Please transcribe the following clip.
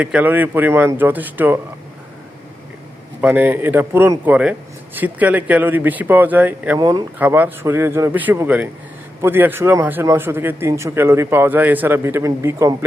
ক্যালোরির পরিমাণ যথেষ্ট, মানে এটা পূরণ করে। শীতকালে ক্যালোরি বেশি পাওয়া যায় এমন খাবার শরীরের জন্য বেশি উপকারী। প্রতি 100 গ্রাম হাঁসের মাংস থেকে 300 ক্যালোরি পাওয়া যায়। এছাড়া vitamin B complex.